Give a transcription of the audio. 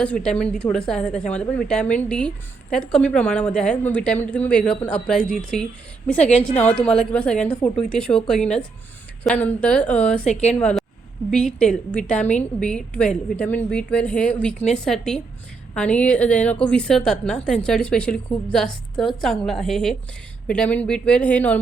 Vitamin D थोडंसं आहे त्याच्यामध्ये, पण व्हिटॅमिन डी त्यात कमी प्रमाणामध्ये आहे. मग व्हिटॅमिन डी तुम्ही वेगळं पण अपराईज D3, मी सगळ्यांची नावं तुम्हाला किंवा सगळ्यांचा फोटो इथे शो करीनच. त्यानंतर सेकंडवालं B12, vitamin B12. Vitamin B12 हे विकनेससाठी आणि जे लोक विसरतात ना त्यांच्यासाठी स्पेशली खूप जास्त चांगलं आहे हे व्हिटॅमिन B12. हे.